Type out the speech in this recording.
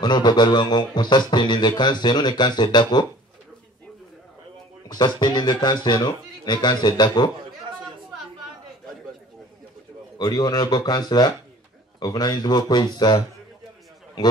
Honorable Galiwango, nkususpendinze kanso eno ne kanso eddako. Nkususpendinze kanso eno ne kanso eddako. Oli honorable councillor, ovunaanyizibwa okweyisa.